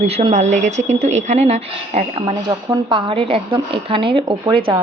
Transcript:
ভীষণ ভালো লেগেছে। কিন্তু এখানে না মানে যখন পাহাড়ের একদম এখানের ওপরে যাওয়া।